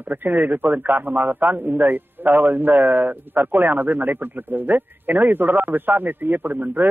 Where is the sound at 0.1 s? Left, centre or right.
Right.